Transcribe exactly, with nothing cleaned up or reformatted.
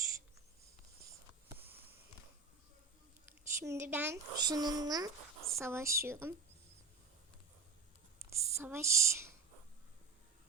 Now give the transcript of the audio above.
Şimdi ben şununla savaşıyorum. Savaş.